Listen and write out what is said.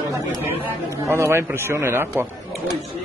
Quando va in pressione l'acqua.